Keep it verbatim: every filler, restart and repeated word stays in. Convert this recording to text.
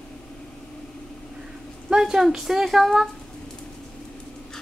まいちゃん、キツネさんは？